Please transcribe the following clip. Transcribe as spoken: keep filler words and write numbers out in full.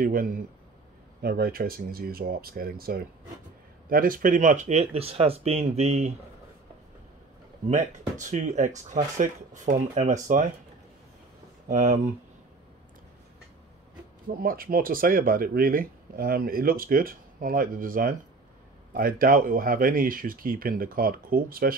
When no ray tracing is used or upscaling. So that is pretty much it. This has been the Mech two X Classic from M S I. Um, not much more to say about it really. Um, it looks good. I like the design. I doubt it will have any issues keeping the card cool, especially